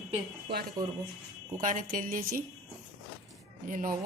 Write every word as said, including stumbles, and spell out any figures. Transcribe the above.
কুকারে করব। কুকারে তেল দিয়েছি, যে লবণ।